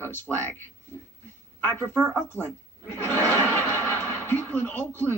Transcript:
Coast flag. I prefer Oakland. People in Oakland.